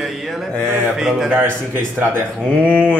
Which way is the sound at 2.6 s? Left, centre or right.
Left.